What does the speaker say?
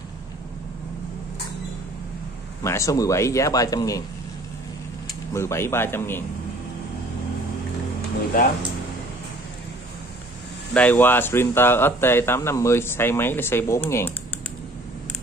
Mã số 17 giá 300.000. 17 300.000. 18. Daiwa Sprinter ST850 size máy là size 4.000.